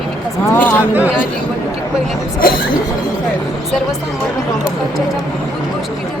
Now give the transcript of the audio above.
विकासाचा विचार या निवडणुकीत पहिल्या दिवसापासून सर्वसामान्य लोकांच्या ज्या मूलभूत गोष्टी ज्या.